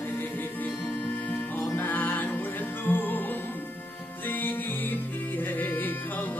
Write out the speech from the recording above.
A man with whom the EPA.